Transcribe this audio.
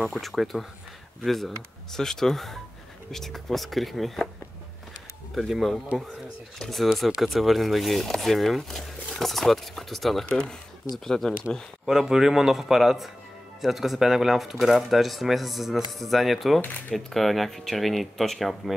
Куче, което влиза. Също, вижте какво скрихме преди малко, за да се, като се върнем да ги вземем. Това са сладките, които останаха. Запитателни сме. Хора, Бори има нов апарат. Сега тук се прави на голям фотограф, даже снима и на състезанието. Е тук някакви червени точки има по мен.